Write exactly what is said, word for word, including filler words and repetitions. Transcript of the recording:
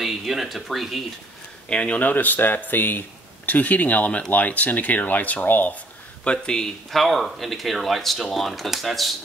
The unit to preheat, and you'll notice that the two heating element lights, indicator lights, are off, but the power indicator light's still on because that's